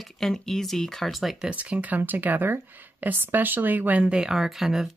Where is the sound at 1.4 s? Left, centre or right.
Centre.